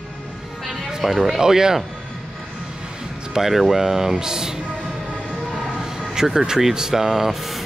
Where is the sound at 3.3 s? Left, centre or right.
Centre.